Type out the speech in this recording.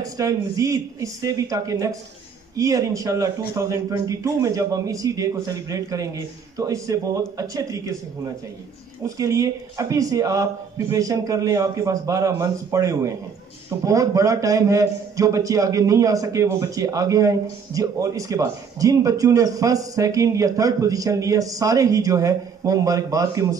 Next time मज़ीद इससे भी, ताकि नेक्स्ट ईयर इंशाल्लाह 2022 में जब हम इसी डे को सेलिब्रेट करेंगे तो इससे बहुत अच्छे तरीके से होना चाहिए। उसके लिए अभी से आप प्रिपरेशन कर लें, आपके पास 12 मंथ्स पड़े हुए हैं, तो बहुत बड़ा टाइम है। जो बच्चे आगे नहीं आ सके वो बच्चे आगे आएँ। और इसके बाद जिन बच्चों ने फर्स्ट, सेकंड या थर्ड पोजीशन ली है, सारे ही जो है वो मुबारकबाद के।